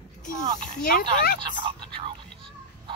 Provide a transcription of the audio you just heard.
Do you hear that? It's about the trophies.